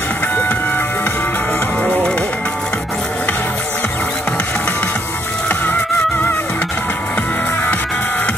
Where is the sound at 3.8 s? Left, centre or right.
Centre.